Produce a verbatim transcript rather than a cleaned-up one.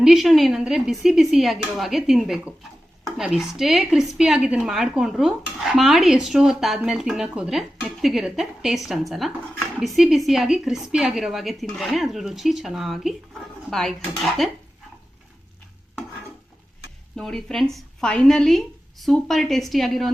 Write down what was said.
Condition ಏನಂದರೆ ಬಿಸಿ ಬಿಸಿಯಾಗಿರುವಾಗೆ ತಿನ್ನಬೇಕು. ನಾವು ಎಷ್ಟೇ ಕ್ರಿಸ್ಪಿಯಾಗಿ ಇದನ್ನು ಮಾಡಿಕೊಂಡ್ರು ಮಾಡಿ ಎಷ್ಟೋ ಹೊತ್ತಾದ್ಮೇಲೆ ತಿನ್ನೋಕೆ ಹೋದರೆ ಮೆತ್ತಗಿರುತ್ತೆ, ಟೇಸ್ಟ್ ಅನ್ಸಲ್ಲ. ಬಿಸಿ ಬಿಸಿಯಾಗಿ ಕ್ರಿಸ್ಪಿಯಾಗಿರುವಾಗೆ ತಿಂದ್ರೇ ಅದ್ರ ರುಚಿ ಚೆನ್ನಾಗಿ ಬಾಯಿಗೆ ಹತ್ತುತ್ತೆ. ನೋಡಿ friends, finally super ಟೇಸ್ಟಿಯಾಗಿರೋ.